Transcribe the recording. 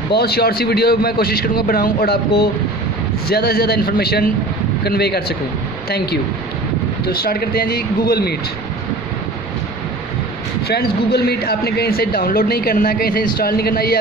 बहुत शॉर्ट सी वीडियो मैं कोशिश करूँगा बनाऊँ और आपको ज़्यादा से ज़्यादा इन्फॉर्मेशन कन्वे कर सकूँ। Thank you. तो स्टार्ट करते हैं जी Google Meet. Friends, Google Meet आपने कहीं से डाउनलोड नहीं करना, कहीं से इंस्टॉल नहीं करना, ये।